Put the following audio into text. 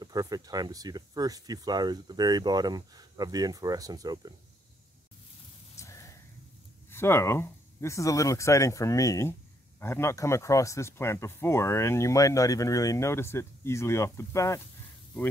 The perfect time to see the first few flowers at the very bottom of the inflorescence open. So, this is a little exciting for me. I have not come across this plant before, and you might not even really notice it easily off the bat. We